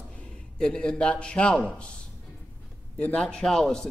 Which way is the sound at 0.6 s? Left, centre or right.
Centre.